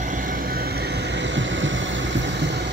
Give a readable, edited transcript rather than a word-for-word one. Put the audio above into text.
(no speech)